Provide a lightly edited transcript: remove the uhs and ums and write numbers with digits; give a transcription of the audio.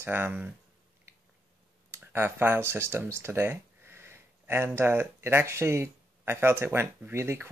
file systems today, and it actually, I felt it went really